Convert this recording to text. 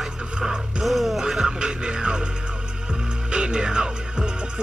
Like the frog. When I'm in that hoe, in that hoe.